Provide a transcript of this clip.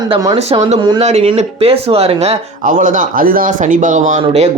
அந்த மனுஷன் வந்து முன்னாடி நின்று பேசுவாருங்க, அவ்வளோதான். அதுதான் சனி பகவானுடைய.